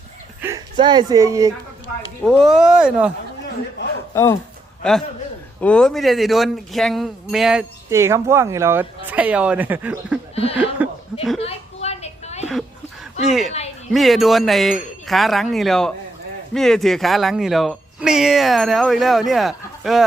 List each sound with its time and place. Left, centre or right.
0.4 s speech: centre
2.2 s speech: centre
4.1 s a man's voice: centre
10.3 s a sound: left
10.8 s speech: centre
11.3 s a sound: left
13.2 s speech: centre